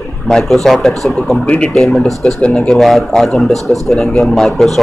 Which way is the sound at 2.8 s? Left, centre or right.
Centre.